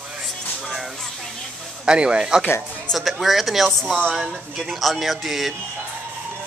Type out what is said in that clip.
Anyway, okay. So we're at the nail salon getting our nail did.